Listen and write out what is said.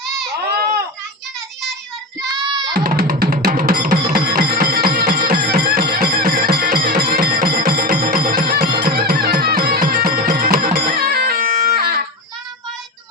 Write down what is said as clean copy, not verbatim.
ஐயன் அதிகாரி வருகிறார்.